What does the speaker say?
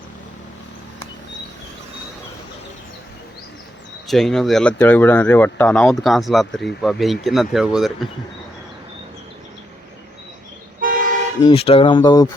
ಚೈನದು ಎಲ್ಲ ತೆಳಗ್ ಬಿಡೋಣ ರೀ. ಒಟ್ಟ ಅನಾಹುತ ಕಾಣಿಸ್ಲಾತ್ರಿ ಬೆಂಕಿನ ಅಂತ ಹೇಳ್ಬೋದು ರೀ. ಇನ್ಸ್ಟಾಗ್ರಾಮ್ದಾಗ.